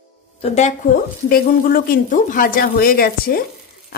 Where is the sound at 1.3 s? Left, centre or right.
Left.